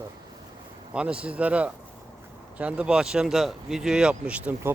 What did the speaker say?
Hani sizlere kendi bahçemde video yapmıştım.